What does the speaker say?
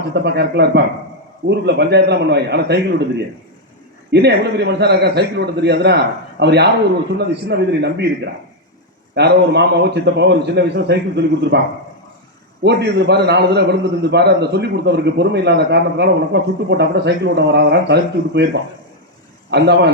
சித்தப்பா கேரக்டர்லாம் இருப்பாங்க. ஊருக்குள்ள பஞ்சாயத்துலாம் பண்ணுவாங்க. ஆனால் சைக்கிள் ஓட்ட தெரியாது. என்ன எவ்வளவு பெரிய மனுஷனா இருக்கா, சைக்கிள் ஓட்ட தெரியாதுன்னா அவர் யாரோ ஒரு சொன்னது சின்ன வயதில் நம்பி இருக்கிறார். யாரோ ஒரு மாமாவோ சித்தப்பாவோ ஒரு சின்ன வயசுல சைக்கிள் சொல்லி கொடுத்துருப்பாங்க. ஓட்டி இருந்திருப்பாரு, 4 தடவை விழுந்துட்டு இருந்திருப்பாரு. அந்த சொல்லி கொடுத்தவருக்கு பொறுமை இல்லாத காரணத்தினால உனக்குலாம் சுட்டு போட்டா கூட சைக்கிள் ஓட்ட வராதான்னு சலிச்சு விட்டு போயிருப்பான். அந்த அவன்.